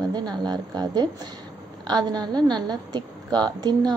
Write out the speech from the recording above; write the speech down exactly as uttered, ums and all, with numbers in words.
வந்து நல்லா இருக்காது. அதனால நல்லா திக்காக தின்னாக.